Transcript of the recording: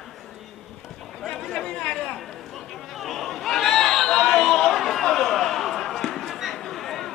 Andiamo, andiamo in area!